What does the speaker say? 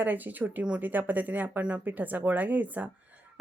करायची छोटी मोठी, त्या पद्धतीने आपण पिठाचा गोळा घ्यायचा.